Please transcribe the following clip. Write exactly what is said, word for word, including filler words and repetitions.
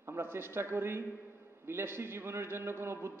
আমরা চেষ্টা করি বিলাসী জীবনের জন্য কোনো বুদ্ধি।